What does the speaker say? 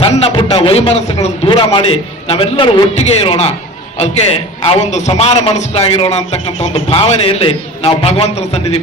ಸಣ್ಣ ಪುಟ್ಟ ವೈಮನಸ್ಸುಗಳನ್ನು ದೂರ ಮಾಡಿ ನಾವೆಲ್ಲರೂ ಒಟ್ಟಿಗೆ ಇರೋಣ, ಅದಕ್ಕೆ ಆ ಒಂದು ಸಮಾನ ಮನಸ್ಸಾಗಿರೋಣ ಅಂತಕ್ಕಂಥ ಒಂದು ಭಾವನೆಯಲ್ಲಿ ನಾವು ಭಗವಂತನ ಸನ್ನಿಧಿ.